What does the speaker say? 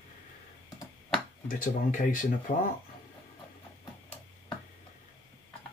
Vitavon casing apart.